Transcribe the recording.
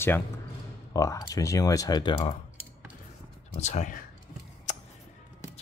箱，哇，全新未拆的哈，怎么拆？